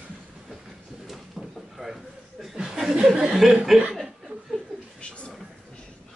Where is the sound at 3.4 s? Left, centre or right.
Centre.